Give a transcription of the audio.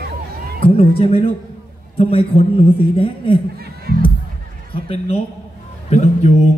ของหนูใช่ไหมลูกทำไมขนหนูสีแดงเนี่ย เขาเป็นนก เป็นนกยูง